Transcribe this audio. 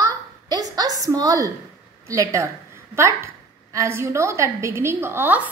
Is a small letter, but as you know that beginning of